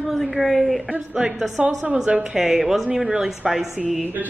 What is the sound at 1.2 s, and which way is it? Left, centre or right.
A woman's voice, centre.